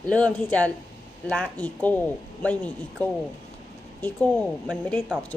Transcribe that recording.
เริ่มที่จะละอีโก้ไม่มีอีโก้ อีโก้มันไม่ได้ตอบโจ